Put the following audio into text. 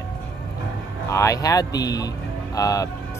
I had the